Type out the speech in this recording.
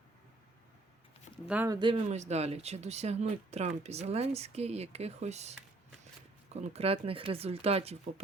Да, дивимось далі. Чи досягнуть Трамп і Зеленський якихось конкретних результатів по